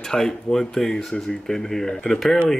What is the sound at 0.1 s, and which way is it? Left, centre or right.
Speech, centre.